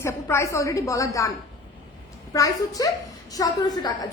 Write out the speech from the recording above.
আপু, price already বলা ডান। Price হচ্ছে 1700 টাকা।